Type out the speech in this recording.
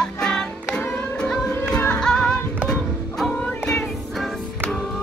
Akan kemuliaan-Mu, oh Yesusku.